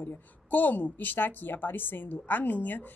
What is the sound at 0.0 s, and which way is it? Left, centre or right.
A woman's voice, left.